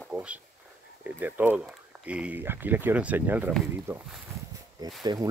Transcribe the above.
De todo. Y aquí les quiero enseñar rapidito. Este es un